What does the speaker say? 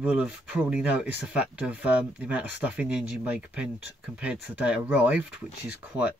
You will have probably noticed the fact of the amount of stuff in the engine bay compared to the day it arrived, which is quite